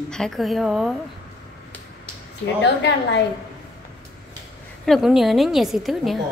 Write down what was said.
Hais kawg yog. Xim dawb daj lais. Los kuv niam neb nyiam xim twg niam?